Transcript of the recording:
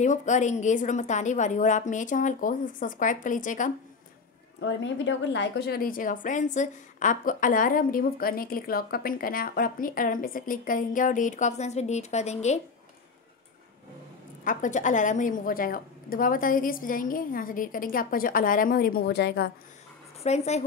Remove करेंगे ज़रूर बताने वाली हूँ। और आप मेरे चैनल को सब्सक्राइब कर लीजिएगा और मेरे वीडियो को लाइक और शेयर कर लीजिएगा। फ्रेंड्स, आपको अलार्म रिमूव करने के लिए क्लॉक का पिन करना है और अपनी अलार्म पे से क्लिक करेंगे और डेट का ऑप्शन पे डिलीट कर देंगे, आपका जो अलार्म रिमूव हो जाएगा। दोबारा बता देती हूँ, इस पर जाएंगे, यहाँ से डिलीट करेंगे, आपका जो अलार्म है रिमूव हो जाएगा। Friends, I